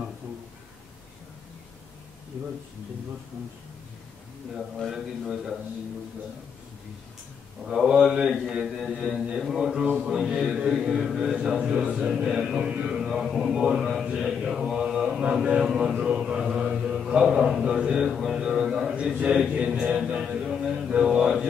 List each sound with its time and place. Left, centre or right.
4.7 s a man's voice: centre
7.6 s speech: centre
14.0 s mantra: centre
18.9 s a sound: centre
19.5 s music: right
19.8 s mantra: centre